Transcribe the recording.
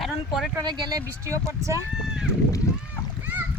কারণ পরে টরে গেলে বৃষ্টিও পড়ছে।